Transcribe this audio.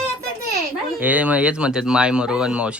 हेच म्हणतात माय मरो आणि मावशी.